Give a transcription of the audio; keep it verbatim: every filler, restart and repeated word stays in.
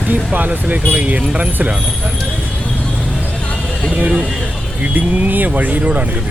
ഈ പാലസിലേക്കുള്ള എൻട്രൻസിലാണ്. ഇവിടുന്ന് ഒരു ഇടുങ്ങിയ വഴിയിലൂടെയാണ്.